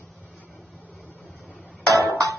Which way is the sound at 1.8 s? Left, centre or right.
Right.